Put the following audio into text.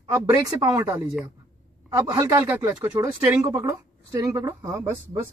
अब ब्रेक से पाँव हटा लीजिए आप। अब हल्का हल्का क्लच को छोड़ो, स्टीयरिंग को पकड़ो, स्टीयरिंग पकड़ो, हाँ बस बस।